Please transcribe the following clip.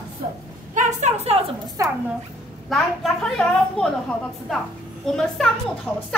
色。那上色要怎么上呢？来，亚克力有用过的哈都知道，我们上木头上。